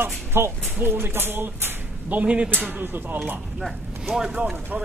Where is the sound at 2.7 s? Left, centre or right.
Right.